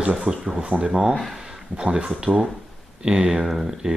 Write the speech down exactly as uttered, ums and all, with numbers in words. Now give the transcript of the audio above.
La fosse plus profondément, on prend des photos et, euh, et